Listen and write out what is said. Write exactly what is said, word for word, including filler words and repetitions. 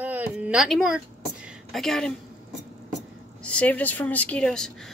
Uh, not anymore. I got him. Saved us from mosquitoes.